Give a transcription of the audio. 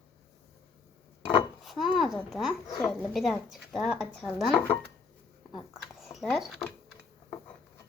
Sonra da şöyle birazcık daha açalım arkadaşlar.